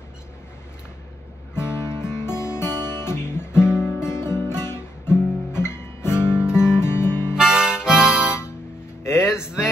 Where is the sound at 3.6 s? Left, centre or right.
Centre.